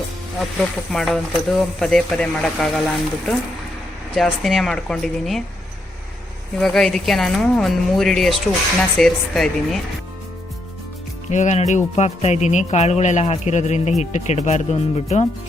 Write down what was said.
ಅಪರೂಪಕ್ಕೆ ಮಾಡೋವಂಥದ್ದು, ಪದೇ ಪದೇ ಮಾಡೋಕ್ಕಾಗಲ್ಲ ಅಂದ್ಬಿಟ್ಟು ಜಾಸ್ತಿನೇ ಮಾಡ್ಕೊಂಡಿದ್ದೀನಿ. ಇವಾಗ ಇದಕ್ಕೆ ನಾನು ಒಂದು 3 ಹಿಡಿಯಷ್ಟು ಉಪ್ಪನ್ನ ಸೇರಿಸ್ತಾ ಇದ್ದೀನಿ. ಇವಾಗ ನೋಡಿ, ಉಪ್ಪು ಹಾಕ್ತಾ ಇದ್ದೀನಿ. ಕಾಳುಗಳೆಲ್ಲ ಹಾಕಿರೋದ್ರಿಂದ ಹಿಟ್ಟು ಕೆಡಬಾರ್ದು ಅಂದ್ಬಿಟ್ಟು.